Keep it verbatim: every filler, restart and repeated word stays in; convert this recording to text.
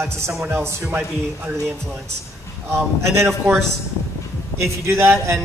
To someone else who might be under the influence. Um, and then, of course, if you do that and